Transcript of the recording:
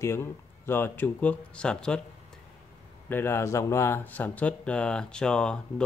Tiếng do Trung Quốc sản xuất. Đây là dòng loa sản xuất cho.